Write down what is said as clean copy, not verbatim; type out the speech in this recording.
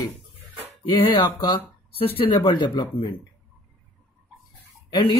ये है आपका sustainable development. And.